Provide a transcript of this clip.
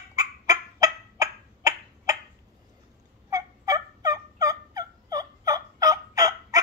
(no speech)